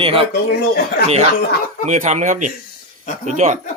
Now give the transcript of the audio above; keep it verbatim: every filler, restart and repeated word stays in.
นี่ครับ นี่ครับ มือทำนะครับนี่ สุดยอด